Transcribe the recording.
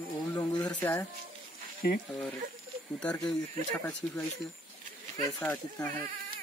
वो लोग उधर से आए और उतर के पूछा पाछी हुआ इसे पैसा कितना है।